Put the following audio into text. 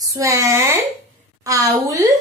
Swan, owl.